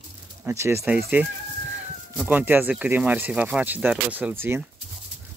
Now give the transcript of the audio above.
Acesta este. Nu contează cât de mare se va face, dar o să-l țin.